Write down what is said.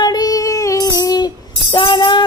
તારા.